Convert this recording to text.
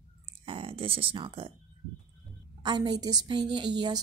This is not good. I made this painting a year.